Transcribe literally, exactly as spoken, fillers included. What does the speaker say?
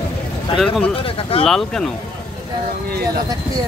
এটা এরকম লাল কেন? থাকতে।